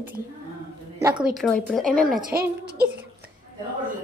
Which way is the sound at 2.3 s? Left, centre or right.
Right.